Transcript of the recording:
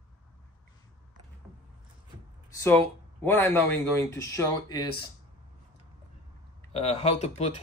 So what I'm now going to show is how to put